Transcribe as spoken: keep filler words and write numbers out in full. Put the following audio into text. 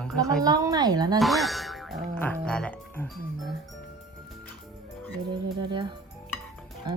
แล้วมันล่องไหนแล้วนะเนี่ย อ่ะได้แหละ เดี๋ยวนะ เดี๋ยวเดี๋ยวเดี๋ยวเดี๋ยว